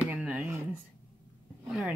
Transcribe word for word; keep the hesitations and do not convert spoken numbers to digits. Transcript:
Onions. They're